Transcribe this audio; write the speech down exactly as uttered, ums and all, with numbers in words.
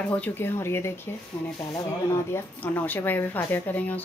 हो चुके हैं और ये देखिए मैंने प्याला भी बना दिया और नौशे भाई अभी फातिहा करेंगे।